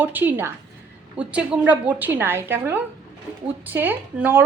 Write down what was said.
বটি না, উচ্ছে কুমড়া বটি না, এটা হলো উচ্ছে।